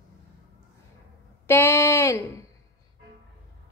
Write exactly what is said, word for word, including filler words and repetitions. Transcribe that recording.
ten.